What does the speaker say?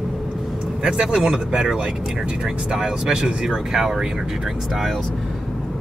That's definitely one of the better like energy drink styles, especially zero calorie energy drink styles.